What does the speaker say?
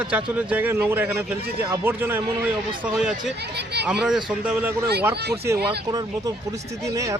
চাঁচলের জায়গায় নোংরা এখানে ফেলছে, যে আবর্জনা এমন হয়ে অবস্থা হয়ে আছে। আমরা যে সন্ধ্যাবেলা করে ওয়ার্ক করছি, এই ওয়ার্ক করার মতো পরিস্থিতি নেই।